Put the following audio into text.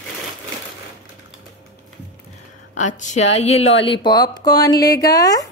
अच्छा, ये लॉलीपॉप कौन लेगा?